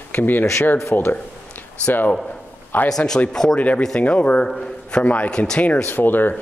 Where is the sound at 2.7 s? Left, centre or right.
Left.